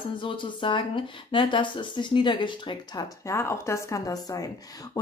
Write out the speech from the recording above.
Sozusagen, ne, dass es sich niedergestreckt hat. Ja, auch das kann das sein.